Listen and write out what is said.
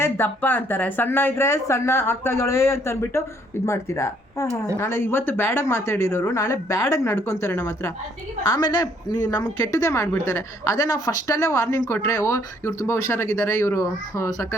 ದಪ್ಪ ಅಂತಾರೆ, ಸಣ್ಣ ಇದ್ರೆ ಸಣ್ಣ ಆಗ್ತಾ ಇದ್ದಾಳೆ ಅಂತ ಅಂದ್ಬಿಟ್ಟು ಇದು ಮಾಡ್ತೀರಾ. ನಾಳೆ ಇವತ್ತು ಬ್ಯಾಡಾಗಿ ಮಾತಾಡಿರೋರು ನಾಳೆ ಬ್ಯಾಡಾಗಿ ನಡ್ಕೊಂತಾರೆ ನಮ್ಮ ಹತ್ರ. ಆಮೇಲೆ ನಮ್ಗೆ ಕೆಟ್ಟದೇ ಮಾಡಿಬಿಡ್ತಾರೆ. ಅದೇ ನಾವು ಫಸ್ಟಲ್ಲೇ ವಾರ್ನಿಂಗ್ ಕೊಟ್ಟರೆ, ಓ ಇವ್ರು ತುಂಬ ಹುಷಾರಾಗಿದ್ದಾರೆ, ಇವರು ಸಖತ್.